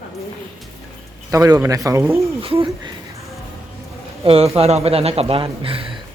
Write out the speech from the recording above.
ต้องไปดูมันในฝั่งนู้น เออฟาดองไปตอนนั้นกลับบ้าน